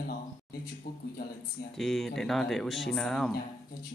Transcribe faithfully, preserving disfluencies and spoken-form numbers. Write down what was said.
Thì để nó để usi nào.